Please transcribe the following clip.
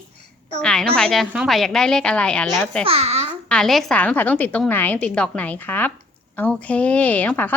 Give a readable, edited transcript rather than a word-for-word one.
น้องผาอยากได้เลขอะไรอ่ะแล้วแต่ 3 เลข3น้องผาต้องติดตรงไหนติดดอกไหนครับ โอเค น้องผาเข้า